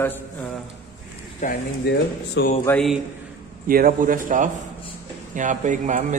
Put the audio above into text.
Standing there. So भाई ये रहा पूरा स्टाफ। यहाँ पे एक मैम।